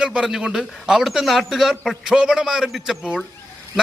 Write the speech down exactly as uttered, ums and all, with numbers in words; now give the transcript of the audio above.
പറഞ്ഞുകൊണ്ട് അവിടുത്തെ നാട്ടുകാർ പ്രക്ഷോഭണം ആരംഭിച്ചപ്പോൾ.